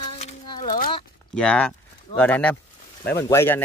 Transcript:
Lựa. Dạ. Rồi nè anh em, để mình quay cho anh.